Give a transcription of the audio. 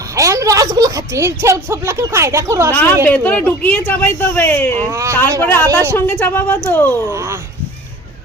এই আমি রসগুলো খাচ্ছি, ছোপলা কেউ খায়? দেখো রস নেই একটু। না, ভেতরে ঢুকিয়ে চাবাইতে হবে, তারপরে আদার সঙ্গে চাবাবা তো। আহ।